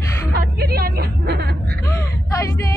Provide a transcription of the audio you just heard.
Tash.